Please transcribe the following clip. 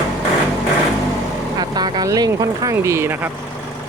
อัตราการเร่งค่อนข้างดีนะครับ